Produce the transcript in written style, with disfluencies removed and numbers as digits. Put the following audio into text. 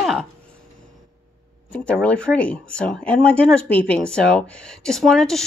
I think they're really pretty. So, and my dinner's beeping, so just wanted to